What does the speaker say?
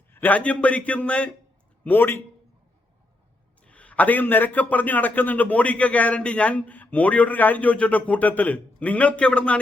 രാജ്യം ഭരിക്കുന്ന മോഡി അദ്ദേഹം നിരക്കെ പറഞ്ഞ് നടക്കുന്നുണ്ട്, മോഡിക്ക് ഗ്യാരണ്ടി. ഞാൻ മോഡിയോടൊരു കാര്യം ചോദിച്ചോട്ടെ കൂട്ടത്തിൽ, നിങ്ങൾക്ക് എവിടെ നിന്നാണ്?